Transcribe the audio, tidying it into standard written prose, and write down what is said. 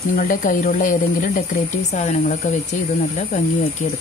നിങ്ങളുടെ കയ്യിലുള്ള ഏതെങ്കിലും ഡെക്കറേറ്റീവ് സാധനങ്ങളൊക്കെ വെച്ച് ഇത് നല്ല ഭംഗിയാക്കി എടുക്കാം.